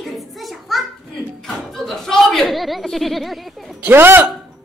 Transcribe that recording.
紫色小花。看我做个烧饼。停。